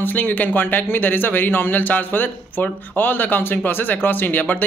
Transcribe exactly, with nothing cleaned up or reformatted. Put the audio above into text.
You can contact me. There is a very nominal charge for that, for all the counseling process across India. But the